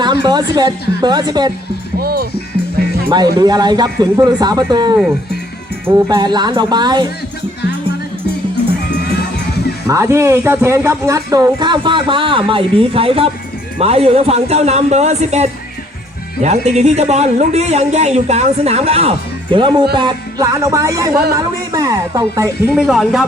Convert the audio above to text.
ามเบอร์11เบอร์11ไม่มีอะไรครับถึงผู้รักษาประตู หมู่8หลานดอกไม้ มาที่เจ้าเทนครับงัดโด่งข้ามฟากมาไม่มีใครครับมาอยู่ทางฝั่งเจ้านำเบอร์11ยังติดอยู่ที่เจ้าบอลลูกนี้ยังแย่งอยู่กลางสนามก็อ้าวเจอหมู่8หลานออกมาแย่งบอลมาลูกนี้แม่ต้องเตะทิ้งไปก่อนครับ